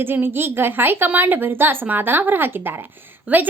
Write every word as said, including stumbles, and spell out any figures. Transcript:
Jigajinagi high command ವಿರುದ್ಧ ಅಸಮಾಧಾನ ಹೊರಹಾಕಿದ್ದಾರೆ. ವಿಜಯ.